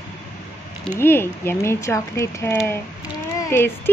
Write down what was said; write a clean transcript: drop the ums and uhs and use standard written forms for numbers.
ये yummy chocolate है, tasty.